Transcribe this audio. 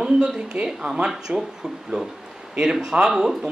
আনন্দ থেকে আমার চোখ ফুটল। এর ভাবও।